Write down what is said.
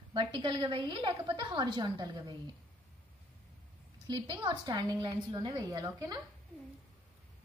వర్టికల్గా వెయ్యి లేకపోతే హారిజాంటల్గా వెయ్యి. Sleeping are standing లైన్స్లోనే వెయ్యాలి, ఓకేనా?